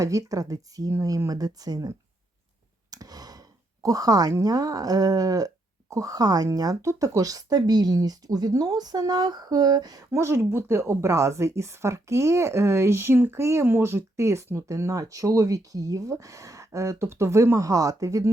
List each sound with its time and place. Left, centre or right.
0.0 s speech: right
2.9 s sigh: right
3.8 s speech: right
10.1 s speech: right